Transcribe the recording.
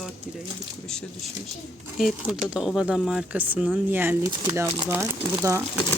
4 liraya 1 kuruşa düşmüş. Evet, burada da Ovada markasının yerli pilav var. Bu da